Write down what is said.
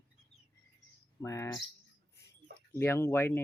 มา เลี้ยงไว้ใน